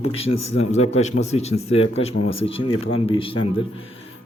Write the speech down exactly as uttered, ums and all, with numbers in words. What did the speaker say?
Bu kişinin sizden uzaklaşması için, size yaklaşmaması için yapılan bir işlemdir.